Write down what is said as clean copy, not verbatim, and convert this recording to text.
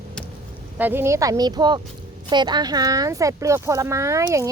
แต่ทีนี้แต่มีพวกเศษอาหารเศษเปลือกผลไม้อย่างเงี้ย